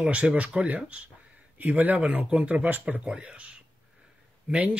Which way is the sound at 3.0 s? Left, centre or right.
Centre.